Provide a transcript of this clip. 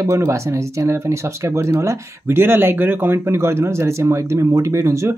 गर्नु भएको छैन भने च्यानललाई पनि सब्सक्राइब गरिदिनु होला, भिडियोलाई लाइक गरेर कमेन्ट पनि गरिदिनु होला, जसले चाहिँ म एकदमै मोटिभेट हुन्छु।